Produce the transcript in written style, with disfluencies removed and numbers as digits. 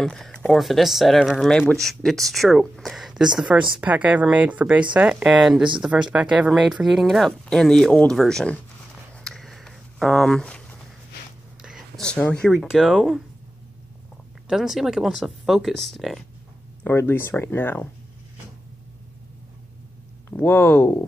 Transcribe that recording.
Or for this set I've ever made, which it's true. This is the first pack I ever made for base set, and this is the first pack I ever made for heating it up in the old version. So here we go. Doesn't seem like it wants to focus today. Or at least right now. Whoa.